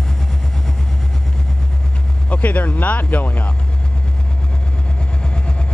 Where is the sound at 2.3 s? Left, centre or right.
Left.